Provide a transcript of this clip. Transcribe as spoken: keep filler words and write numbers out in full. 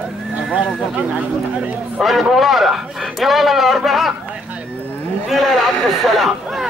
البوارة يوم الأربعاء إلى عبد السلام.